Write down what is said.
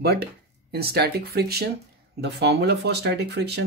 But in static friction, the formula for static friction